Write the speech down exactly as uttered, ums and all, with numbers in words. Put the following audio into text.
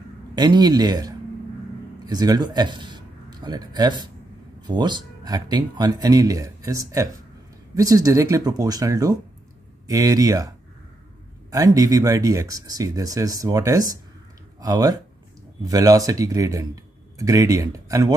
any layer is equal to F. All right, F force acting on any layer is F, which is directly proportional to area and dV by dx. See, this is what is our velocity gradient, gradient. And what